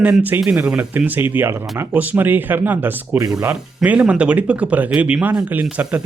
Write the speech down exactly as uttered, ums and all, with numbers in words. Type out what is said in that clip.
செய்தி நிறுவனத்தின் செய்தியாளரான ஒஸ்மரே ஹெர்னாண்டஸ் கூறியுள்ளார். மேலும் அந்த வெடிப்புக்கு பிறகு விமானங்களின் சத்தத்தை.